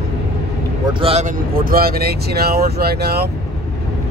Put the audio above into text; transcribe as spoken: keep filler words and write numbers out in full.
We're driving, we're driving eighteen hours right now.